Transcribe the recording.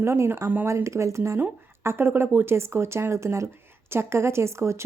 నేను అమ్మవారింటికి వెళ్తున్నాను, అక్కడ కూడా పూజ చేసుకోవచ్చా అని అడుగుతున్నారు. చక్కగా చేసుకోవచ్చు.